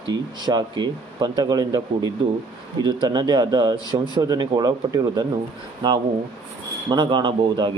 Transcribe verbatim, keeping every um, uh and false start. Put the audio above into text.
ಶಾಖೆ ಪಂಥಗಳಿಂದ ಕೂಡಿದ್ದು ಇದು ತನ್ನದೇ ಆದ ಸಂಶೋಧನೆಗೆ ಒಳಪಟ್ಟಿರುವುದನ್ನು ನಾವು ಮನಗಾಣಬಹುದಾಗಿದೆ.